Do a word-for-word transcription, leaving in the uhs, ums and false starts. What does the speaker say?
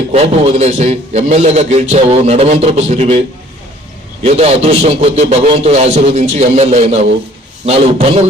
కోపం వదిలేసి ఎమ్మెల్యేగా గెలిచావు, నడమంత్రపు సిరివి, ఏదో అదృష్టం కొద్దీ భగవంతుడు ఆశీర్వదించి ఎమ్మెల్యే అయినావు. నాలుగు పనులు.